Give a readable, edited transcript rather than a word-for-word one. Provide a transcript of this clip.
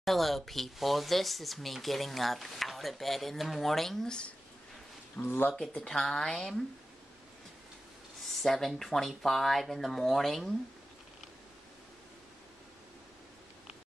Hello people, this is me getting up out of bed in the mornings. Look at the time. 7:25 in the morning.